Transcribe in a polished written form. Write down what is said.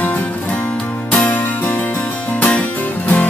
(no speech)